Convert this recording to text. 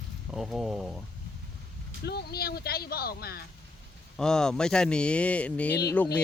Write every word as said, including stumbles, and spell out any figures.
โอ้โห ลูกเมียหัวใจอยู่บ่ออกมา เออ ไม่ใช่หนีหนีลูกเมีย